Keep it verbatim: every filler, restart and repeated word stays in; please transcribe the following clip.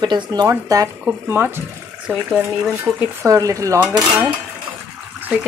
It is not that cooked much, so you can even cook it for a little longer time. So you can